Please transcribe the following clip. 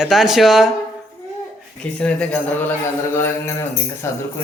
యథాన్షు kitchen అయితే గందరగోళం గందరగోళంగానే ఉంది, ఇంకా సర్దుకునే.